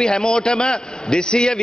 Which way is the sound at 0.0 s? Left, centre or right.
Centre.